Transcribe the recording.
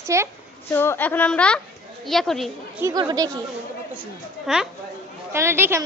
তো এখন আমরা ইয়া করি, কি করবো দেখি। হ্যাঁ, তাহলে দেখি আমরা।